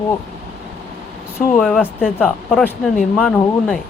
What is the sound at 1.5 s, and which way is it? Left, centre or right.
Speech, centre.